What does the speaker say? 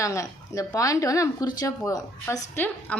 இந்த பாயிண்ட் வந்து நம்ம குறிச்சா போதும். ஃபஸ்ட்டு.